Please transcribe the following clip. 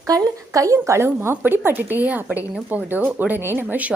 கையும் களவுமா பிடிபட்டுட்டே அப்படின்னு போட்டு உடனே நம்ம